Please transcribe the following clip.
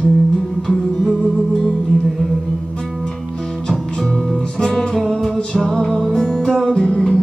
뿐이네. 촉촉이 새겨져 있던.